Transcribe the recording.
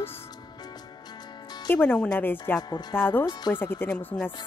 Y bueno, una vez ya cortados, pues aquí tenemos unas